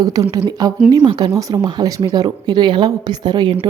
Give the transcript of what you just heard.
అడుగుతుంటుంది. అవన్నీ మాకు అనవసరం మహాలక్ష్మి గారు, మీరు ఎలా ఒప్పిస్తారో ఏంటో.